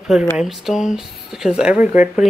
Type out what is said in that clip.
Put rhinestones because I regret putting.